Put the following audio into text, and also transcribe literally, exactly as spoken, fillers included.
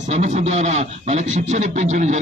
సంస్థ ద్వారా వాళ్ళకి శిక్షణ ఇప్పించడం.